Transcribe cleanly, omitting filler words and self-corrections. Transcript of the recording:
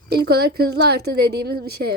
İlk olarak hızlı artı dediğimiz bir şey.